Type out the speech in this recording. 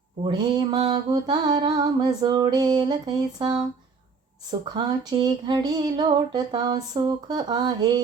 पुढे मागुता राम जोडेल कैचा. सुखाची घडी लोटता सुख आहे.